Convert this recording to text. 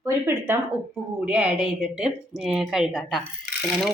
ഒരു പിടുത്തം ഉപ്പ് കൂടി ആഡ് ചെയ്തിട്ട് കഴുകാം കേട്ടോ. ഞാൻ.